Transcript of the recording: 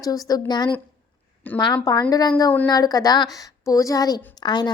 చూస్తూ జ్ఞాని, మా పాండురంగ ఉన్నాడు కదా పూజారి, ఆయన.